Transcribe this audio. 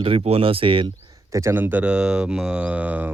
Drip one असेल, त्याच्यानंतर.